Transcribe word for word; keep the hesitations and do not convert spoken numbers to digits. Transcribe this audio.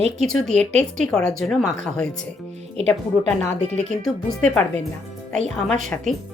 অনেক কিছু দিয়ে টেস্টি করার জন্য মাখা হয়েছে। এটা পুরোটা না দেখলে কিন্তু বুঝতে পারবেন না, তাই আমার সাথে।